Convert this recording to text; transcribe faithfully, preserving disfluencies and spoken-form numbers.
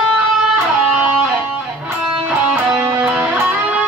(no speech)